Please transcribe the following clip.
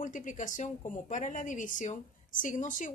Multiplicación como para la división, signos iguales.